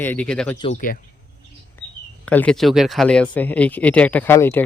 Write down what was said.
এইদিকে দেখো চৌকে, কালকে চৌকের খালে আছে, এটা একটা খাল, এটা।